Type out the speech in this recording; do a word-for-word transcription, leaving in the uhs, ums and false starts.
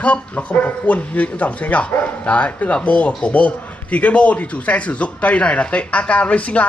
Khớp, nó không có khuôn như những dòng xe nhỏ. Đấy, tức là bô và cổ bô. Thì cái bô thì chủ xe sử dụng cây này là cây a ca Racing Line.